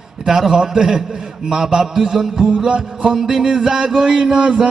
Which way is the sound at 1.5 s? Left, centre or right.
Right.